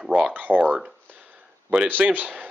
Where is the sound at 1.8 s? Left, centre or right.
Right.